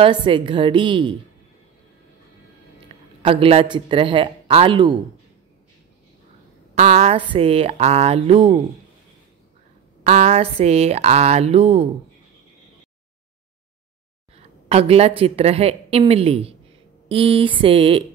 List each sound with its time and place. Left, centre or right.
0.0 s a woman's voice: centre
3.2 s a woman's voice: centre
6.7 s a woman's voice: right
10.0 s a woman's voice: right
14.3 s a woman's voice: right